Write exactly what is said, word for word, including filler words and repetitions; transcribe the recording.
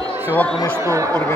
Се ovako nešto.